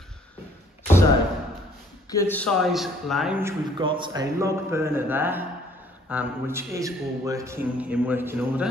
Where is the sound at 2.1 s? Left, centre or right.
Centre.